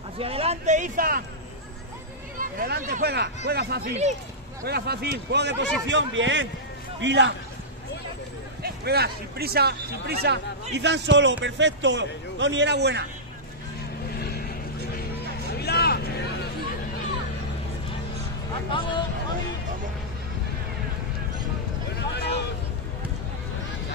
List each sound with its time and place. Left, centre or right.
0.2 s a man's voice: right
2.3 s speech: right
8.6 s speech: right
14.1 s vehicle: left
15.4 s vehicle: left
18.7 s speech: left
22.1 s vehicle: left